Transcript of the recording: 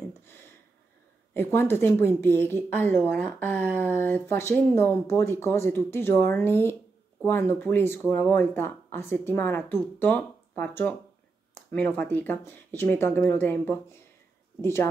E quanto tempo impieghi? Allora, facendo un po' di cose tutti i giorni, quando pulisco una volta a settimana tutto, faccio meno fatica e ci metto anche meno tempo.